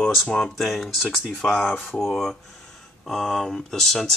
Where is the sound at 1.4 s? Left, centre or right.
Left.